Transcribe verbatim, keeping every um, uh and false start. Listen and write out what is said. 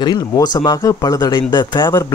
மோசமாக பழுதடைந்த ஃபேவர்.